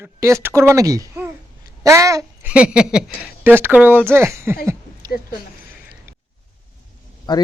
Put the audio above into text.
Test করবা নাকি? হ্যাঁ, টেস্ট করবে বলছে। টেস্ট কর না। আর।